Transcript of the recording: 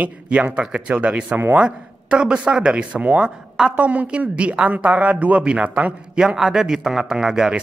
Yang terkecil dari semua, terbesar dari semua, atau mungkin di antara dua binatang yang ada di tengah-tengah garis.